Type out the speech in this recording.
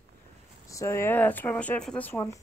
So yeah, that's pretty much it for this one.